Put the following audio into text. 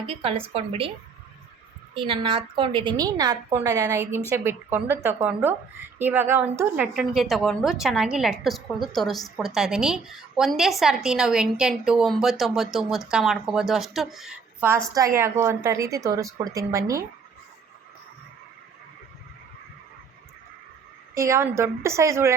ಕಲಿಸ್ಕೊಂಡ್ಬಿಡಿ. ಈಗ ನಾನು ನಾದ್ಕೊಂಡಿದ್ದೀನಿ. ನಾದ್ಕೊಂಡು ಅದು 5 ನಿಮಿಷ ಬಿಟ್ಕೊಂಡು ತಗೊಂಡು ಇವಾಗ ಒಂದು ಲಟ್ಟಣಿಗೆ ತೊಗೊಂಡು ಚೆನ್ನಾಗಿ ಲಟ್ಟಿಸ್ಕೊಂಡು ತೋರಿಸ್ಕೊಡ್ತಾ ಇದ್ದೀನಿ. ಒಂದೇ ಸರ್ತಿ ನಾವು 8 8 9 9 ಮುದ್ಕ ಮಾಡ್ಕೊಬೋದು, ಅಷ್ಟು ಫಾಸ್ಟಾಗಿ ಆಗುವಂಥ ರೀತಿ ತೋರಿಸ್ಕೊಡ್ತೀನಿ ಬನ್ನಿ. ಈಗ ಒಂದು ದೊಡ್ಡ ಸೈಜ್.